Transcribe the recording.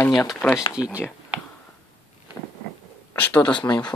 Нет, простите. Что-то с моим.